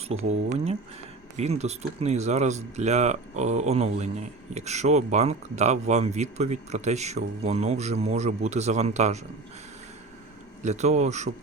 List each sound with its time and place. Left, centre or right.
0.1 s speech: right
10.6 s speech: right